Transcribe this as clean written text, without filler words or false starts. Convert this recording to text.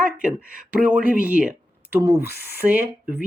Нахер при олів'є. Тому все.